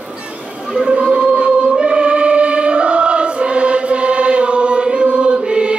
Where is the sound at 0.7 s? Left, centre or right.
Right.